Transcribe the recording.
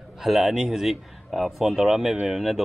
ꯍꯜꯂꯛꯑꯅꯤ ꯍꯧꯖꯤꯛ꯫ ꯐꯣꯟ ꯇꯧꯔꯛꯑꯝꯃꯦ ꯃꯦꯝꯅ꯫